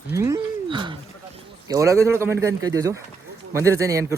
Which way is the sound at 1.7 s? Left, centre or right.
Centre.